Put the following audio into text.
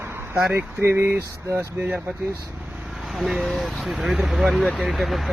તારીખ 23/10/2025 અને શ્રી ધરણીધર ભગવાન યુવા ચેરિટેબલ.